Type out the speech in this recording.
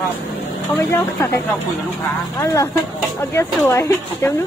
เขาไม่ชอบขาย ชอบคุยกับลูกค้า อ๋อเหรอเอาแกสวยเดี๋ยว